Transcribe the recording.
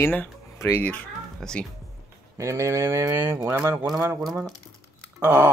Freír, así. Miren, miren, miren, miren, miren, con una mano, con una mano, con una mano. ¡Oh!